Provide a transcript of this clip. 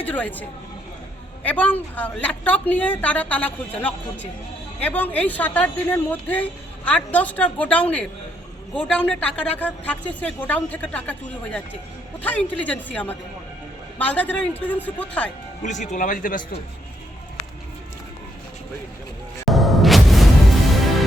রয়েছে এবং ল্যাপটপ নিয়ে তারা তালা খুলছে, লক খুলছে এবং এই 7-8 দিনের মধ্যেই 8-10টা গোডাউনে টাকা রাখা থাকছে, সেই গোডাউন থেকে টাকা চুরি হয়ে যাচ্ছে। কোথায় ইন্টেলিজেন্সি আমাদের? মালদা জেলার ইন্টেলিজেন্সি কোথায়? পুলিশ কি তোলাবাজিতে ব্যস্ত?